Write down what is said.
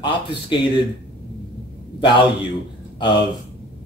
Obfuscated value of